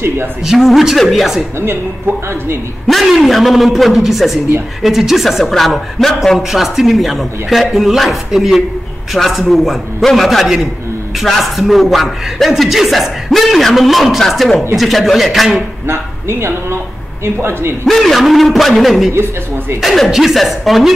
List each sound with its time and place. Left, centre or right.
0.5 s speech: centre
2.9 s speech: centre
15.9 s speech: right
17.8 s speech: centre